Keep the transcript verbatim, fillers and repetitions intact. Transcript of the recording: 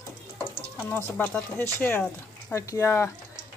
A nossa batata recheada. Aqui a...